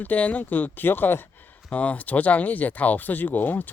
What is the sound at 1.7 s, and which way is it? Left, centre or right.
Speech, left.